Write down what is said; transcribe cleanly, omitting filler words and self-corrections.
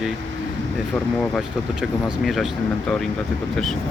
Formułować to, do czego ma zmierzać ten mentoring, dlatego też.